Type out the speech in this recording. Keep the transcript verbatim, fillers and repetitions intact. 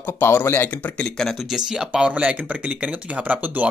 आपको पावर वाले आइकन पर क्लिक करना है। तो जैसे ही आप पावर वाले आइकन पर क्लिक करेंगे तो यहाँ पर आपको दो।